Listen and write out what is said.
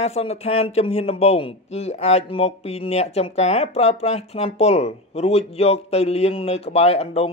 សន្និដ្ឋានជំហានដំបូងគឺអាចមកពីអ្នកចំការប្រើប្រាស់ថ្នាំពុលរួចយកទៅលាងនៅក្បែរអណ្ដូង។